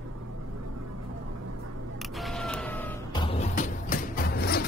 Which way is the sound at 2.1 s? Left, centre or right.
Centre.